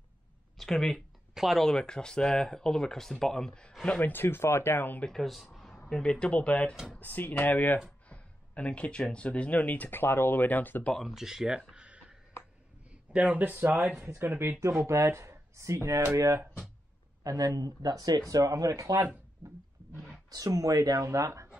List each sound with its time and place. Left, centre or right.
0.6 s speech: centre
1.3 s a sound: centre
1.6 s speech: centre
4.0 s speech: left
5.0 s speech: centre
5.9 s speech: centre
10.9 s speech: centre
11.7 s a sound: centre
13.1 s speech: centre
14.9 s speech: right
17.2 s speech: right
20.2 s speech: right